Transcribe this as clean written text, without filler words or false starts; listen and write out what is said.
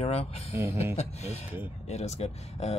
Mm-hmm. It's good. It is good.